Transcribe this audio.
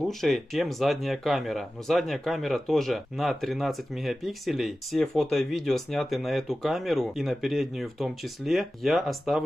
Лучше, чем задняя камера. Но задняя камера тоже на 13 мегапикселей. Все фото и видео, сняты на эту камеру и на переднюю в том числе, я оставлю.